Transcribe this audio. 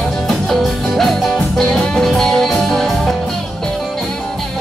(no speech)